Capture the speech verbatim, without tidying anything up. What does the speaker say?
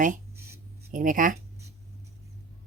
เห็นไหมคะ